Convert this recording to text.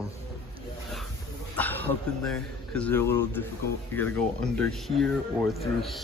Up in there because they're a little difficult. You gotta go under here or through.